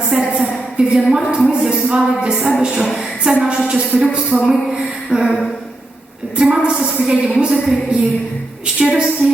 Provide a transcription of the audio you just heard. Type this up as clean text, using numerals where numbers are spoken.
Серця Вів'єн Морт, ми з'ясували для себе, що це наше честолюбство, ми триматися своєї музики і щирості.